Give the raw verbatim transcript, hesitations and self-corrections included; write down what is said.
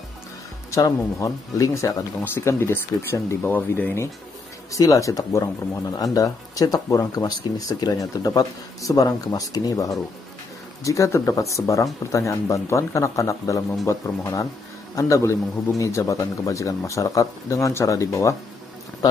Cara memohon, link saya akan kongsikan di description di bawah video ini. Sila cetak borang permohonan Anda, cetak borang kemaskini sekiranya terdapat sebarang kemaskini baru. Jika terdapat sebarang pertanyaan bantuan kanak-kanak dalam membuat permohonan, Anda boleh menghubungi Jabatan Kebajikan Masyarakat dengan cara di bawah.